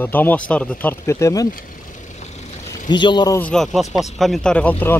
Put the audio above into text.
Дамастарды тартып кетемин. Видеолорубузга класс басып, комментарий калтырган.